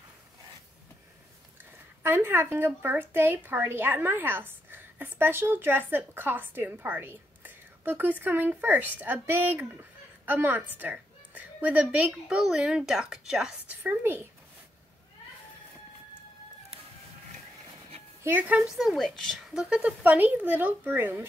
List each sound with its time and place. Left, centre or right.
1.6 s a woman's voice: right; by 13.6 s centre
13.7 s speech: right
18.4 s speech: centre
18.7 s speech: centre
18.9 s speech: centre
19.7 s speech: centre